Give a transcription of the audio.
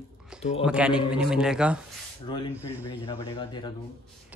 तो मैकेनिक भी नहीं मिलेगा, रॉयल इनफील्ड भेजना पड़ेगा देहरादून।